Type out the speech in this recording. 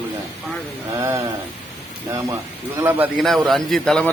ஆமா, இவங்கெல்லாம் பாத்தீங்கன்னா ஒரு 5 தலைமுறை.